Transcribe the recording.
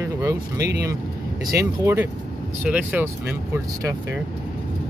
Roast medium. It's imported, so they sell some imported stuff there.